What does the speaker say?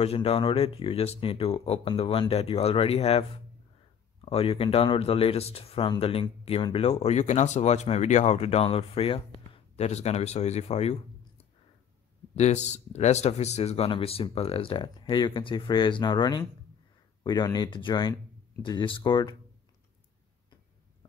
Version downloaded. You just need to open the one that you already have, or you can download the latest from the link given below, or you can also watch my video how to download Freya. That is gonna be so easy for you. This rest of it is gonna be simple as that. Here you can see Freya is now running. We don't need to join the Discord.